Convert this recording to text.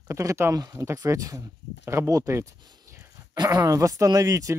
Который там, так сказать, работает, восстановитель.